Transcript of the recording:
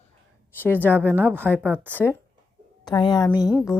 সে যাবে না, ভয় পাচ্ছে। তাই আমি।